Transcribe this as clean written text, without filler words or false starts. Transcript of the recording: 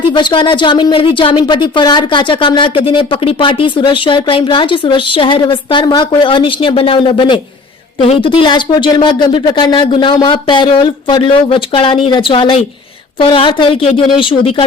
વચગાળાના જામીન મેળવી જામીન પરથી ફરાર કાચા કામના કેદીને પકડી પાડતી સુરત શહેર ક્રાઇમ બ્રાન્ચ. સુરત શહેર વિસ્તારમાં કોઈ અનિચ્છનીય બનાવ ન બને તે હેતુથી લાજપોર જેલમાં ગંભીર પ્રકારના ગુનાઓમાં પેરોલ, ફરલો, વચગાળાની રજા લઈ ફરાર થયેલ કેદીઓને શોધી.